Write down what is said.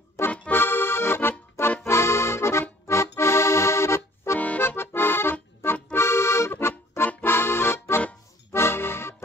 (no speech)